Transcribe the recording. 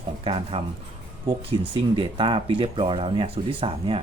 ของการทำพวก cleansing data ไปเรียบร้อยแล้วเนี่ยส่วนที่ 3 เนี่ย